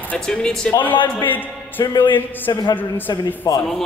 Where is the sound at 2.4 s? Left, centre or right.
Left.